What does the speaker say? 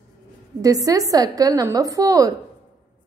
This is circle number 4.